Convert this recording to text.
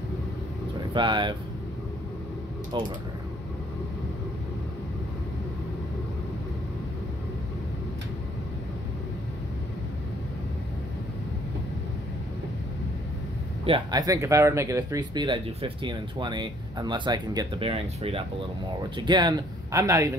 25, over. Yeah, I think if I were to make it a 3-speed, I'd do 15 and 20, unless I can get the bearings freed up a little more, which again, I'm not even